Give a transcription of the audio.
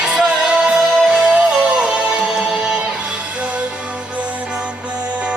있어요. 결국에 넌 내.